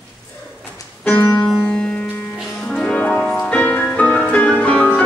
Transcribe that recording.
(no speech)